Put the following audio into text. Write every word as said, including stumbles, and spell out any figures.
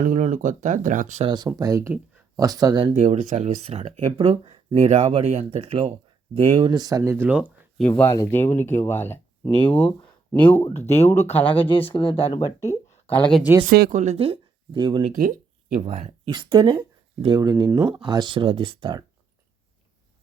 గానుగలోని కొత్త ద్రాక్షరసం పైకి వస్తుందని దేవుడు సెలవిస్తున్నాడు. ఎప్పుడు? నీ రాబడి అంతట్లో దేవుని సన్నిధిలో ఇవ్వాలి, దేవునికి ఇవ్వాలి. నీవు నీవు దేవుడు కలగజేసుకునే దాన్ని బట్టి, కలగజేసే కొలది దేవునికి ఇవ్వాలి. ఇస్తేనే దేవుడు నిన్ను ఆశీర్వదిస్తాడు.